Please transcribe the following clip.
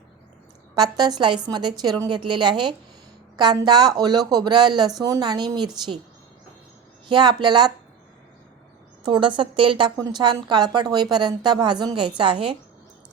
पातळ स्लाईसमध्ये चिरून घेतलेले आहे. कांदा, ओलं खोबरं, लसूण आणि मिरची हे आपल्याला थोडंसं तेल टाकून छान काळपट होईपर्यंत भाजून घ्यायचं आहे.